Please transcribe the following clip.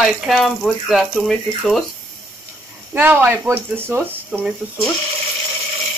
I can put the tomato sauce. Now I put the sauce, tomato sauce.